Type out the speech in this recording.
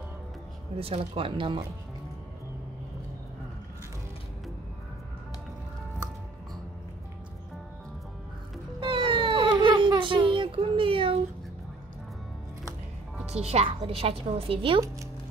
Vamos ver se ela come na mão. Ah, bonitinha, comeu. Aqui, chá. Vou deixar aqui pra você, viu?